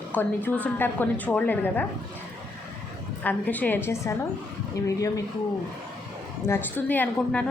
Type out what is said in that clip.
కొన్ని చూసుంటారు, కొన్ని చూడలేదు కదా, అందుకే షేర్ చేశాను. ఈ వీడియో మీకు నచ్చుతుంది అనుకుంటున్నాను.